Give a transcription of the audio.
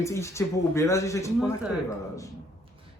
Więc i się ciepło ubierasz, i się ciepło No tak. nakrywasz.